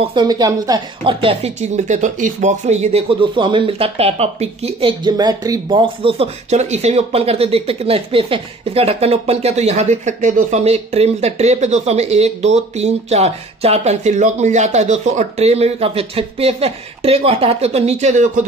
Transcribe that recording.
Box में हमें क्या मिलता है और कैसी चीज मिलती है। तो इस बॉक्स में ये देखो दोस्तों हमें मिलता है पेपा पिग की एक ज्योमेट्री बॉक्स दोस्तों। चलो इसे भी ओपन करते देखते कितना स्पेस है। इसका ढक्कन ओपन किया तो यहाँ देख सकते हैं दोस्तों हमें एक ट्रे मिलता है। ट्रे पे दोस्तों हमें 1 2 3 4 4 पेंसिल लॉक मिल जाता है दोस्तों। और ट्रे में भी काफी अच्छा स्पेस है। ट्रे को हटाते तो नीचे देखो।